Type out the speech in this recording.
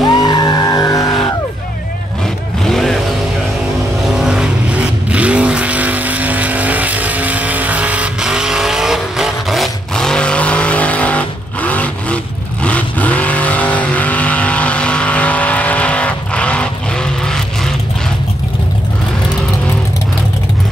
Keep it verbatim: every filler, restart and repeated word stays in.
Man, that was good.